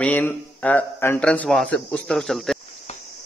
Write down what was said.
Main entrance वहाँ से उस तरफ चलते हैं।